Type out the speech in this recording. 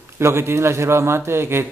Lo que tiene la yerba mate es que